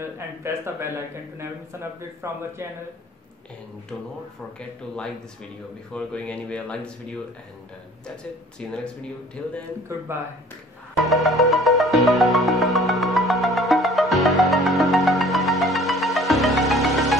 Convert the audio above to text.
And press the bell icon to never miss an update from our channel. And do not forget to like this video before going anywhere. Like this video, and that's it. See you in the next video. Till then, goodbye.